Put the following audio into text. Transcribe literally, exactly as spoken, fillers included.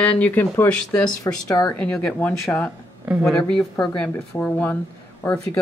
And you can push this for start and you'll get one shot, Mm-hmm. whatever you've programmed it for, one. Or if you go